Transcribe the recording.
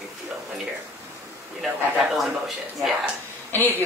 You feel when you're, you know, when you have those emotions. Yeah. Any of you